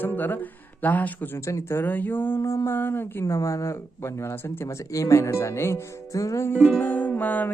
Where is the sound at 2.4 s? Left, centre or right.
Left.